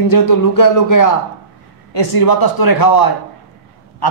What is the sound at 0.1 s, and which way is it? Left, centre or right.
A man's voice, left.